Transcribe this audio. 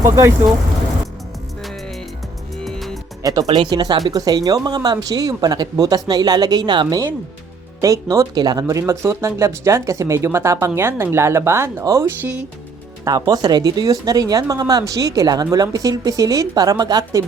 Pa guys, oh. Ito pala yung sinasabi ko sa inyo mga mamshi, yung panakip butas na ilalagay namin. Take note, kailangan mo rin magsuot ng gloves dyan kasi medyo matapang yan ng lalaban. Oh she! Tapos ready to use na rin yan mga mamshi, kailangan mo lang pisil-pisilin para mag-active.